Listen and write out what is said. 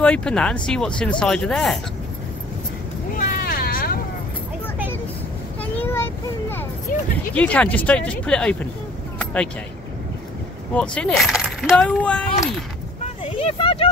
Open that and see what's inside of there. Wow. Can you open this? You can, just don't, just pull it open. Okay. What's in it? No way! You found your